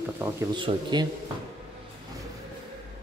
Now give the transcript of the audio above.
Потолки высокие.